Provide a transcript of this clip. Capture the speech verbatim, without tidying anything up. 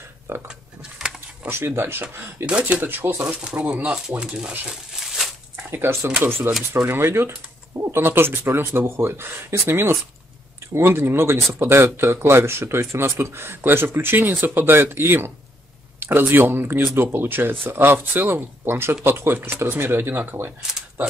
Так, пошли дальше. И давайте этот чехол сразу же попробуем на Онде нашей. Мне кажется, она тоже сюда без проблем войдет. Вот она тоже без проблем сюда выходит. Единственный минус: у Онды немного не совпадают клавиши. То есть у нас тут клавиша включения не совпадает и разъем гнездо получается. А в целом планшет подходит, потому что размеры одинаковые. Так.